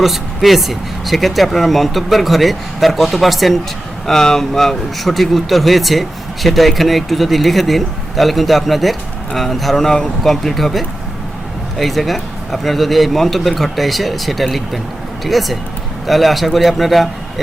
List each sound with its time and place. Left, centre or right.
0.0 s speech: centre